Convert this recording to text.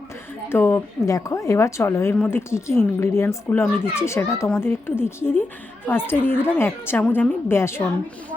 তো দেখো, এবার চলো এর মধ্যে কী কী ইনগ্রিডিয়েন্টসগুলো আমি দিচ্ছি সেটা তোমাদের একটু দেখিয়ে দিই। ফার্স্টে দিয়ে দিলাম 1 চামচ আমি বেসন।